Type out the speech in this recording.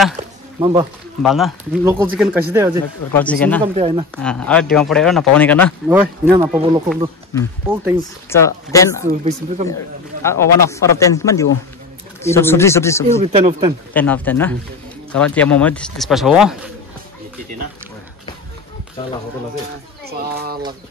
Mamba. Bhal na? Local chicken khaise de aji. Local chicken na? Kam te aina. Aru Dimapur te aru napabo niki na? Oi, ina napabo local tu. All things. So, 10, 1 out of 10 kiman dibo? Sabji, sabji, sabji. It will be 10 of 10. 10 of 10 na? Chalo, etia momo disperse hobo.